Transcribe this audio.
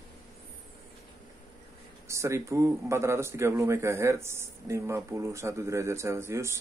1430 MHz, 51 derajat Celcius.